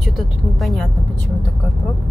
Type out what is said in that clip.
Что-то тут непонятно, почему такая пробка.